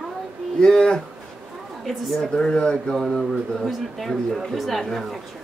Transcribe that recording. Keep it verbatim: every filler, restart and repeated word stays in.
Yeah. It's a Yeah, they're uh, going over the Who's in there? Who's video camera that in that now. picture?